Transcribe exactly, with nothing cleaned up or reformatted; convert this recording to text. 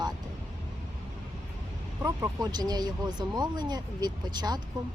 Про проходження його замовлення від початку.